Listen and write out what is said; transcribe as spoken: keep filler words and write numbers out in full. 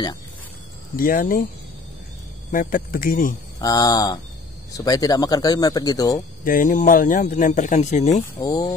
Dia nih mepet begini. Ah, supaya tidak makan kayu mepet gitu. Dia ini malnya menempelkan di sini. Oh.